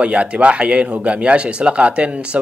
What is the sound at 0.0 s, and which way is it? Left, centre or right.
Speech, right.